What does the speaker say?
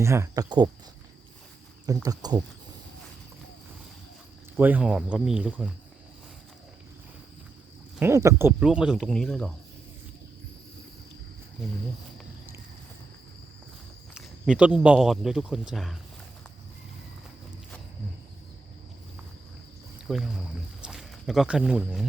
นี่ค่ะตะขบ ต้นตะขบ กล้วยหอมก็มีทุกคน ตะขบลูกมาถึงตรงนี้เลยเหรอ มีต้นบอนด้วยทุกคนจ้า กล้วยหอม แล้วก็ขนุน